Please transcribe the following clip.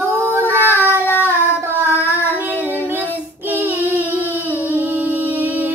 على طعام المسكين.